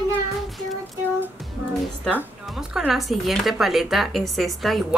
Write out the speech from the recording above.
Ahí está. Vamos con la siguiente paleta, es esta igual.